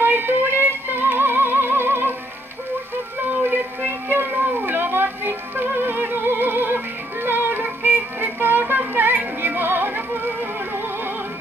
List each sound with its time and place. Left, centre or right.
0.0 s music: right
3.4 s a sound: right
4.3 s music: right